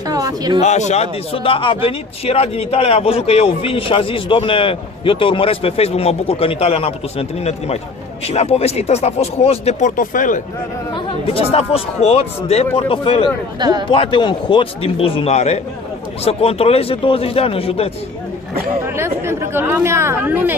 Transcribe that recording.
Așa, din sud, da, a venit și era din Italia, a văzut că eu vin și a zis: domne, eu te urmăresc pe Facebook, mă bucur că în Italia n-am putut să ne întâlnim, ne întâlnim aici. Și mi-a povestit, ăsta a fost hoț de portofele. Deci ăsta a fost hoț de portofele. Da. Cum poate un hoț din buzunare să controleze 20 de ani în județ? Controlează pentru că lumea.